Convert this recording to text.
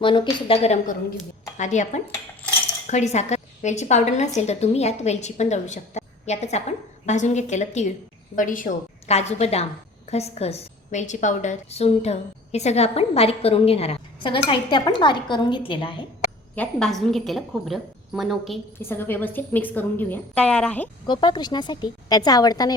मनुकेसुद्धा गरम करून घेऊया. आधी आपण खडी साखर, वेलची पावडर नसेल तर तुम्ही यात वेलची पण दळू शकता. यातच आपण भाजून घेतलेलं तीळ, बडीशोप, काजू बदाम, खसखस, वेलची पावडर, सुंठ हे सगळं आपण बारीक करून घेणार आहोत. सगळं साहित्य आपण बारीक करून घेतलेलं आहे. यात भाजून घेतलेलं खोबरं, मनुके हे सगळं व्यवस्थित मिक्स करून घेऊया. तयार आहे गोपाळकृष्णासाठी त्याचा आवडता.